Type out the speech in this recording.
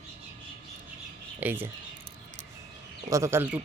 এই যে গতকাল।